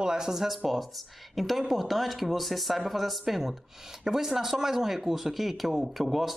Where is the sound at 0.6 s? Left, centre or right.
Centre.